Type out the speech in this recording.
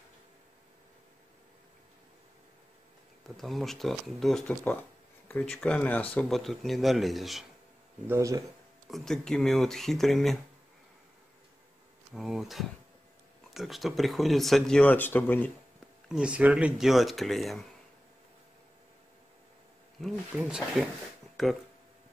Потому что доступа крючками особо тут не долезешь. Даже вот такими вот хитрыми. Вот. Так что приходится делать, чтобы не сверлить, делать клеем. Ну, в принципе, как.